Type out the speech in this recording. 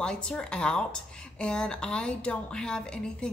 Lights are out and I don't have anything.